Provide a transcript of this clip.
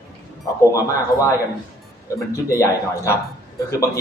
อากงอาม่าเขาไหว้กันมันชุดใหญ่ๆหน่อย ครับ ก็คือบางที